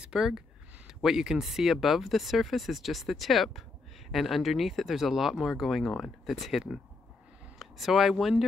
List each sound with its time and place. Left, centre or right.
0.0 s speech: centre